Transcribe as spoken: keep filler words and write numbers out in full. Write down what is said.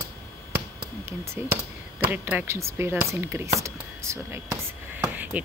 You can see the retraction speed has increased. So like this. It.